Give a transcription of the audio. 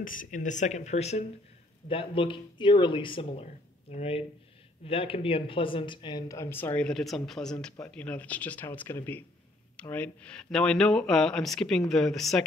In the second person that look eerily similar, all right? That can be unpleasant, and I'm sorry that it's unpleasant, but you know, that's just how it's going to be, all right? Now I know I'm skipping the second.